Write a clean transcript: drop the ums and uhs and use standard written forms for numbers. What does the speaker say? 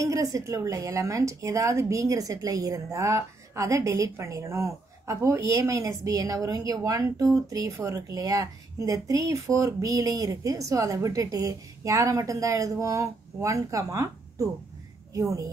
ஏங்கிற செட்டில் உள்ள எலமெண்ட் ஏதாவது பிங்கிற செட்டில் இருந்தால் அதை டெலீட் பண்ணிடணும். அப்போது ஏ மைனஸ் பி என்ன வரும்? இங்கே 1 2 3 4 இருக்கு இல்லையா? இந்த 3 4 பிலையும் இருக்குது. ஸோ அதை விட்டுட்டு யாரை மட்டும்தான் எழுதுவோம்? 1, 2 யூனியன்.